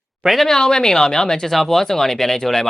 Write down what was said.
ပရိသတ်များအားလုံးပဲမင်္ဂလာပါ။ Manchester Forward ဆောင်ကနေပြန်လဲကြိုလိုက်ပါ။